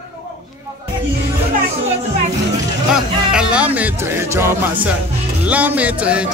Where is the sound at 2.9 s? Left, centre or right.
Centre.